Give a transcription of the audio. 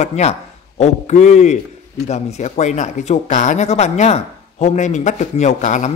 Nha. Ok, bây giờ mình sẽ quay lại cái chỗ cá nhá các bạn nhá. Hôm nay mình bắt được nhiều cá lắm.